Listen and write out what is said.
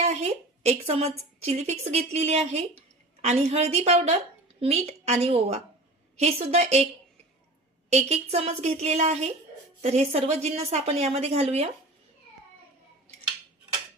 आहे. एक चमच चिली फ्लेक्स घेतलेली आहे आणि हळदी पावडर, मीठ आणि ओवा हे सुद्धा एक एक एक चमच घेतलेला आहे. तर हे सर्व जिन्नस आपण यामध्ये घालूया.